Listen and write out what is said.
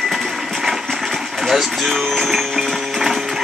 And let's do.